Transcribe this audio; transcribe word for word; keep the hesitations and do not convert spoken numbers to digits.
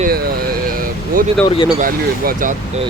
ಓದಿದವ್ರಿಗೇನು value ಇಲ್ವಾ? ಜಾತ್.